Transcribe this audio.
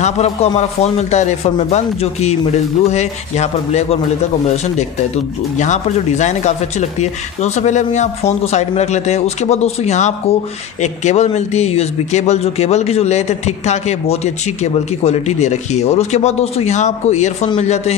यहाँ पर आपको हमारा फ़ोन मिलता है रेफर में बंद, जो कि मिडिल ब्लू है। यहाँ पर ब्लैक और मिडिल का कॉम्बिनेशन देखता है। तो यहाँ पर जो डिज़ाइन है काफ़ी अच्छी लगती है। तो सबसे पहले हम यहाँ फ़ोन को साइड में रख लेते हैं। उसके बाद दोस्तों यहाँ आपको एक केबल मिलती है, USB cable. जो केबल की जो लेंथ है ठीक ठाक है, बहुत ही अच्छी केबल की क्वालिटी दे रखी है। और उसके बाद दोस्तों यहाँ आपको ईयरफोन मिल जाते हैं।